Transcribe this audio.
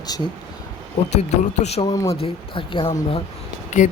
অতি দ্রুত সময়ের মধ্যে তাকে আমরা।